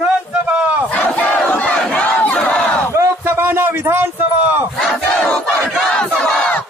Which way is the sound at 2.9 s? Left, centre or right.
Right.